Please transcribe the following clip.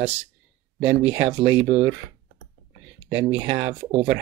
Then we have labor, then we have overhead.